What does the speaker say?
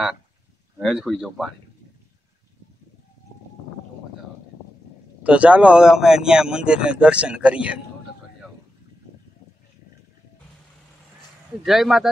જ હોઈ જાઉં પાણી. તો ચાલો હવે અમે અહીંયા મંદિરને દર્શન કરીએ. જય માતા.